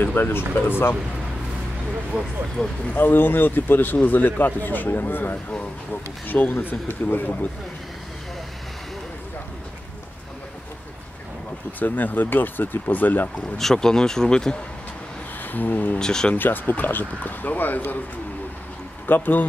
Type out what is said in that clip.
Їх далі шукаю сам. Але вони от і вирішили залякати, чи що, я не знаю. Що вони цим хотіли зробити. Тобто це не грабеж, це типу залякування. Що плануєш робити? Ну, Чи ще? Час покаже поки. Давай, я зараз буду. Капельну.